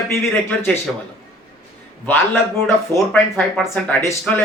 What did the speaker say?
PV regular చేసేవాళ్ళం. వాళ్ళకు కూడా 4.5% అడిషనల్.